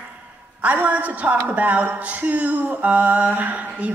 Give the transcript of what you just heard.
I wanted to talk about two